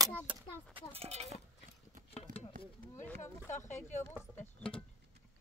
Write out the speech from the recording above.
تا خیلی بوستش.